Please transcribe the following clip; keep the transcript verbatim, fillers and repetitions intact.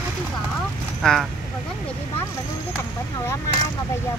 Gõ. À. Rồi gánh bị đi bán bà nuôi cái thằng bệnh hồi mai mà bây giờ.